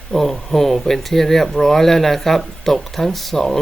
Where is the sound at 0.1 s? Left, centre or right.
Centre.